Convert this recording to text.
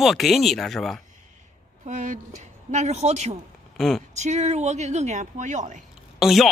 婆给你的是吧？那是好听。其实是我给俺婆要的。嗯，要。